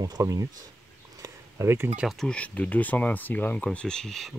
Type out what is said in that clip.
3 minutes. Avec une cartouche de 226 grammes comme ceci.